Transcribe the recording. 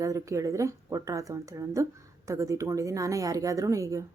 ಯಾರಾದರೂ ಕೇಳಿದರೆ ಕೊಟ್ರಾತು ಅಂತೇಳಿ ಒಂದು ತೆಗೆದಿಟ್ಕೊಂಡಿದ್ದೀನಿ. ನಾನೇ ಯಾರಿಗಾದ್ರೂ ಈಗ.